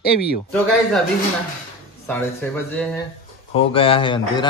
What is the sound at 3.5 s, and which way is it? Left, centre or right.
Speech, centre.